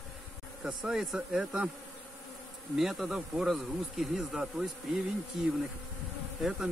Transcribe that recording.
Касается это методов по разгрузке гнезда, то есть превентивных. Это